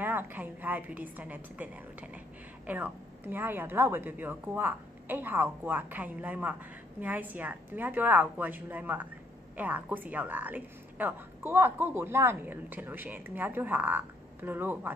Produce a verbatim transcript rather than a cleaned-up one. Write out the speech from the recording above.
ကခံယူထားတဲ့ beauty standard ဖြစ်တဲ့တယ်လို့ထင်တယ်အဲ့တော့သူများတွေကဘလောက်ပဲပြောပြောကိုကအဲ့ဟာကိုကိုကခံယူလိုက်မှသူများဆီကသူများပြောတာကိုကိုကယူလိုက်မှအဲ့ဟာကိုဆီရောက်လာတာလေ။အဲ့တော့ကိုကကိုကိုလှနေတယ်လို့ထင်လို့ရှိရင်သူများပြောတာကဘယ်လိုလို့ဟို။